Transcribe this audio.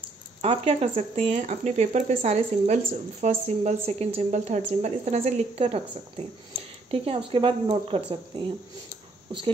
आप क्या कर सकते हैं, अपने पेपर पे सारे symbols, first symbol, second symbol, third symbol, इस तरह से लिख कर रख सकते हैं, ठीक है। उसके बाद नोट कर सकते हैं। उसके।